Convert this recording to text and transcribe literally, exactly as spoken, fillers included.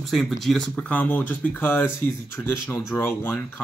Saiyan Vegeta Super Combo, just because he's the traditional draw one.